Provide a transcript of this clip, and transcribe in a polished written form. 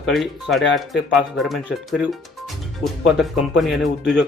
सकाळी 8:30 ते 5 दरम्यान शेतकरी उत्पादक कंपनी आणि उद्योजक.